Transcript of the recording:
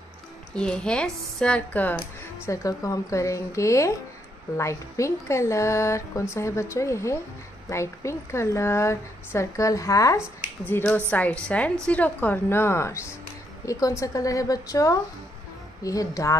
ये है circle. Circle को हम करेंगे light pink colour. कौन सा है बच्चों? ये है light pink colour. Circle has 0 sides and 0 corners. ये कौन सा कलर है बच्चों? ये है डार्क।